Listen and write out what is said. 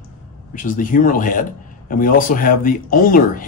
which is the humeral head, and we also have the ulnar